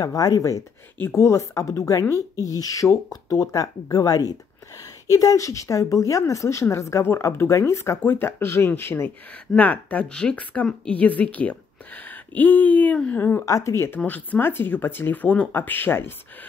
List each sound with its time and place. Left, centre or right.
0.0 s speech: left
1.0 s a woman's voice: left
9.6 s a woman's voice: centre
12.1 s a sound: left
13.5 s a woman's voice: left
14.0 s speech: centre